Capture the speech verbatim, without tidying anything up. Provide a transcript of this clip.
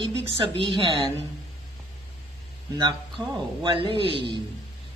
Ibig sabihin, nako, walay.